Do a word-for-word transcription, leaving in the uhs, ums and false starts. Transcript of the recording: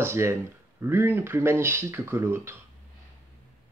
Troisième, l'une plus magnifique que l'autre.